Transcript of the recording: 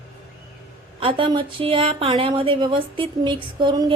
आता मच्छी या पाण्यामध्ये व्यवस्थित मिक्स करून.